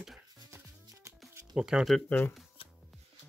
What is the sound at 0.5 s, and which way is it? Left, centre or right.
Music, right.